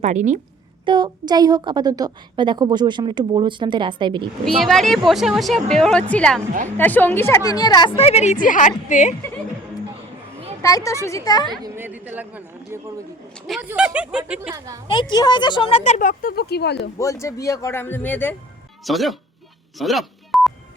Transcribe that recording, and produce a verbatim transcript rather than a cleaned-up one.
পারিনি। তো যাই হোক, আপাতত এবার দেখো বসে বসে আমরা একটু বোর হচ্ছিলাম, তাই রাস্তায় বেরিয়ে পড়েছি। বিয়ে বাড়ি বসে বসে বের হচ্ছিলাম, তার সঙ্গী সাথী নিয়ে রাস্তায় বেরিয়েছি হাঁটতে। তাই তো সুজিতা? মেয়ে দিতে লাগবে না, বিয়ে করবে কি? এই কি হয়েছে সোমনাথ, তার বক্তব্য কি বলো? বলছে বিয়ে করো, আমি মেয়ে দে। समझ रहे हो, समझ रहे हो आप?